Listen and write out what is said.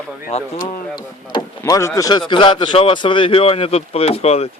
А то Можете щось сказати, що у вас в регіоні тут відбувається?